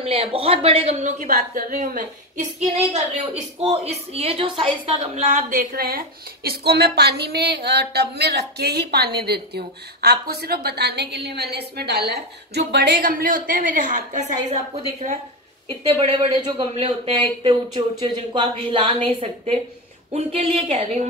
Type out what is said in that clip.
गमले हैं, बहुत बड़े गमलों की बात कर रही हूँ मैं, इसकी नहीं कर रही हूँ। इसको ये जो साइज का गमला आप देख रहे हैं, इसको मैं पानी में टब में रख के ही पानी देती हूँ। आपको सिर्फ बताने के लिए मैंने इसमें डाला है। जो बड़े गमले होते हैं, मेरे हाथ का साइज आपको दिख रहा है, इतने बड़े बड़े जो गमले होते हैं, इतने ऊंचे ऊंचे जिनको आप हिला नहीं सकते, उनके लिए कह रही हूँ।